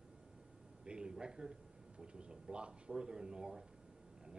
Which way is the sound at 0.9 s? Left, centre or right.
Right.